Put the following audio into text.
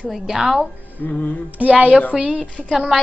Legal. Uhum. E aí eu Legal. fui ficando mais.